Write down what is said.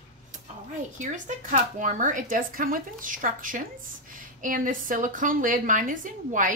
All right, here's the cup warmer. It does come with instructions and this silicone lid. Mine is in white.